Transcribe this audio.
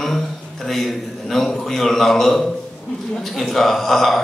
Který jednou chodil na L, vždycky říká, haha.